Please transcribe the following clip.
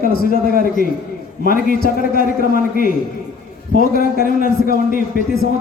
సుజాత గారికి మనకి ఈ చక్కటి కార్యక్రమానికి ప్రోగ్రామ్ కన్వీనర్స్గా ఉండి ప్రతి సంవత్సరం.